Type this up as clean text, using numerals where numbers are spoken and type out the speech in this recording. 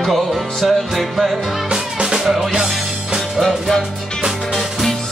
Corsaire des mers, Aurillac, Aurillac.